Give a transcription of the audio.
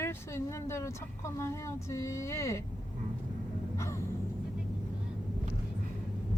수 있는 데를 찾거나 해야지.